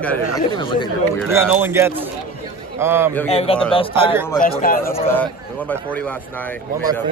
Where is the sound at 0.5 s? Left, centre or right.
Centre.